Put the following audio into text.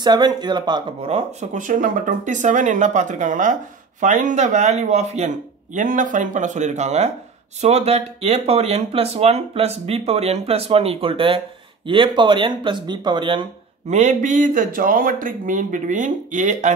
7 இதில் பார்க்க போகிறோம். So question number 27 என்ன பார்த்துருக்காங்கன்னா, find the value of n, என்ன find பண்ண சொல்லியிருக்காங்க. So that a power n plus 1 plus b power n plus 1 equal to a power n plus b power n may be the geometric mean between a and